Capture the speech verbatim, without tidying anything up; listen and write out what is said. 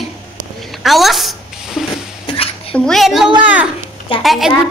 Awas. Tungguin lu mah. Eh, eh, gue.